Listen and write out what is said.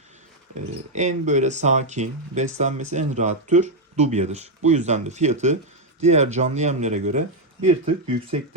En böyle sakin, beslenmesi en rahat tür dubyadır. Bu yüzden de fiyatı diğer canlı yemlere göre bir tık yüksektir.